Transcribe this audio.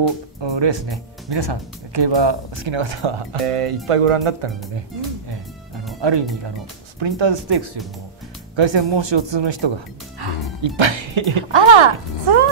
レースね、皆さん競馬好きな方は、いっぱいご覧になったのでね、ある意味スプリンターズステークスよりも凱旋門賞通の人がいっぱい。あら、そう。